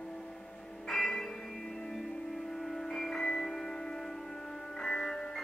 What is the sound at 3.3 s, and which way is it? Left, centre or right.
Music, centre.